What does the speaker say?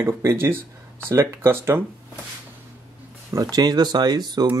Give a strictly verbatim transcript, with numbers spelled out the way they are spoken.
Of pages, select custom. Now change the size. So.